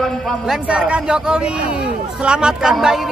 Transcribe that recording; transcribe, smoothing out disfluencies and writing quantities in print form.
Lengserkan Jokowi, selamatkan Mbak.